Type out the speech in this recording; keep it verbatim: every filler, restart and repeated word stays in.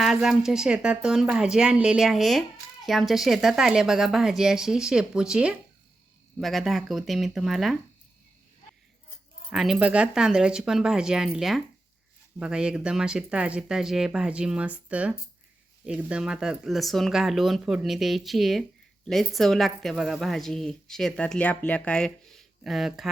आज आमच्या शेतातून भाजी आणलेली आहे. ही आमच्या शेतात आल्या बघा भाजी अशी शेपूची. बघा दाखवते मी तुम्हाला. आणि बघा तांदळाची पण भाजी आणल्या. बघा एकदम अशी ताजी ताजी आहे भाजी, मस्त एकदम. आता लसूण घालून फोडणी द्यायची आहे, लई चव लागते बघा भाजी ही शेतातली आपल्या. काय खा.